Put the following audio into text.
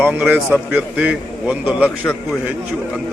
ಕಾಂಗ್ರೆಸ್ ಅಭ್ಯರ್ಥಿ 1 ಲಕ್ಷಕ್ಕೂ ಹೆಚ್ಚು ಅಂತ.